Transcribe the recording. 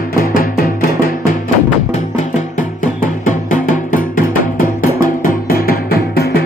(no speech)